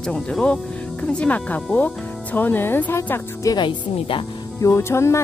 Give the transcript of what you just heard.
정도로 큼지막하고 저는 살짝 두께가 있습니다. 요 전만.